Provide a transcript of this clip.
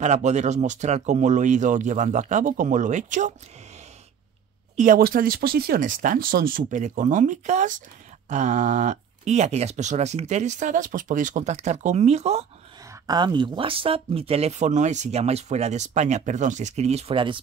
Para poderos mostrar cómo lo he ido llevando a cabo, cómo lo he hecho. Y a vuestra disposición están, son súper económicas. Y aquellas personas interesadas, pues podéis contactar conmigo a mi WhatsApp. Mi teléfono es, si llamáis fuera de España, perdón, si escribís fuera de